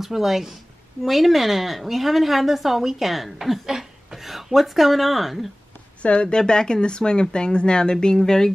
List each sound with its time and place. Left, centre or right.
0.0 s a woman's voice: centre
6.2 s speech: centre